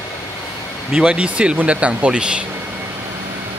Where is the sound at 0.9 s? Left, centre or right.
Centre.